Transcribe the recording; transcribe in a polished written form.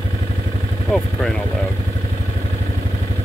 Oh, for crying out loud.